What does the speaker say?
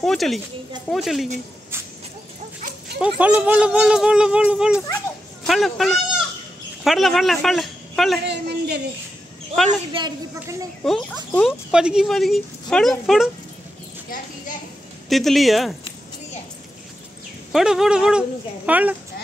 वो चली, वो चली गई। ओ फड़ फड़ फड़ फड़ फड़ फड़ फड़ फड़ फड़ ले फड़ ले फड़ ले फड़ ले फड़ ले। ओ ओ भज गई भज गई। फड़ो फड़ो। तितली है। फड़ो फड़ो फड़ो फड़।